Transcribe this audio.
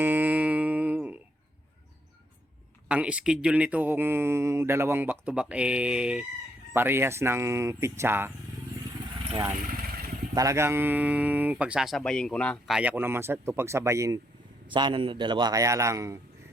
Ang schedule nito kung dalawang back to back eh parehas ng pitsa. Ayan. Talagang pagsasabayin ko na. Kaya ko naman ito pagsabayin sana na dalawa. Kaya lang.